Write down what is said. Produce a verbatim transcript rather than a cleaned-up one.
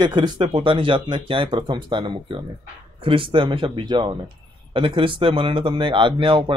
કે ખ્રિસ્તે પોતાની જાતને ક્યાંય પ્રથમ સ્થાને મૂક્યો નહીં. ખ્રિસ્તે હંમેશા બીજાઓને, અને ખ્રિસ્તે મને તમને આજ્ઞાઓ પણ.